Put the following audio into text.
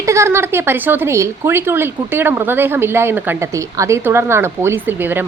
വീട്ടുകാർ നടത്തിയ പരിശോധനയിൽ കുഴിക്കുള്ളിൽ കുട്ടിയുടെ മൃതദേഹമില്ല എന്ന് കണ്ടെത്തി. അതേ തുടർന്നാണ് പോലീസിൽ വിവരം.